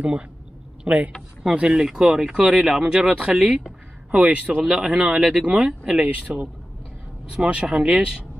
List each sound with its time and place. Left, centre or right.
0.8 s speech: centre
7.2 s speech: centre